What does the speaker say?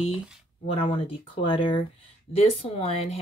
What I want to declutter. This one